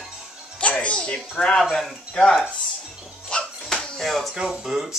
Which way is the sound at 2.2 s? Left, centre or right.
Left.